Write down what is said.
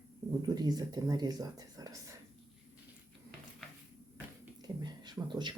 Буду різати, нарізати зараз. Такими шматочками.